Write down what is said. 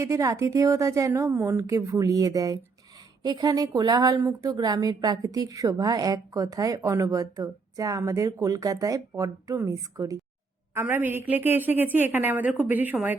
এদের আতিথেয়তা যেন মনকে ভুলিয়ে দেয়। এখানে কোলাহলমুক্ত গ্রামের প্রাকৃতিক শোভা এক কথায় অনবদ্য, যা আমাদের কলকাতায় বড্ড মিস করি। আমরা মিরিক লেকে এসে গেছি। এখানে আমাদের খুব বেশি সময়।